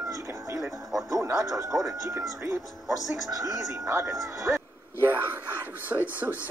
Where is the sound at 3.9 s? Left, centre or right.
Right.